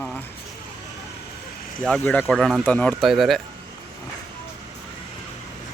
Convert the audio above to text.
ಯಾವ ಗಿಡ ಕೊಡೋಣ ಅಂತ ನೋಡ್ತಾ ಇದ್ದಾರೆ.